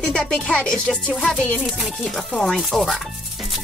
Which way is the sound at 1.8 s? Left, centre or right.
Centre.